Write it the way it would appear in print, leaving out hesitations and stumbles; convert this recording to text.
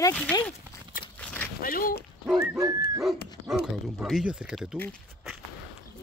Ven aquí, ven. Balú. Búscalo tú un poquillo, acércate tú.